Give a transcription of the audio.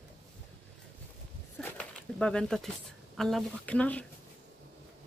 Så, vi bara väntar tills alla vaknar.